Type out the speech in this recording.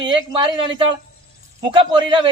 એક મારી નાની તાળ હું કા પોરી.